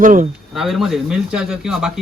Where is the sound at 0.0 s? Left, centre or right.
Right.